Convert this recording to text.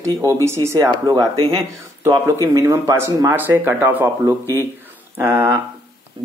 OBC से आप लोग आते हैं तो आप लोग की minimum passing marks है। कट ऑफ आप लोग की।